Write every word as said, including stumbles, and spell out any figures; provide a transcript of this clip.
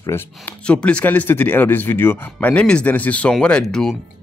So please kindly stay to the end of this video. My name is Dennis Isong. What I do